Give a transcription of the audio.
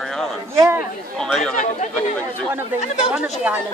Islands. Yeah. Oh, maybe I can make a One of the islands.